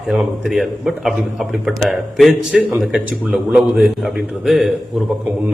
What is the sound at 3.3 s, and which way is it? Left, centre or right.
Speech, right.